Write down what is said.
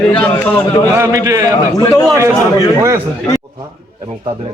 কথা এবং তাদের।